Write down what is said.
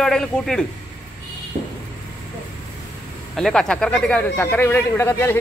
എവിടെയെങ്കിലും കൂട്ടിയിട്. അല്ലേ ചക്കര കത്തിക്കാൻ, ചക്കര ഇവിടെ കത്തിയാൽ.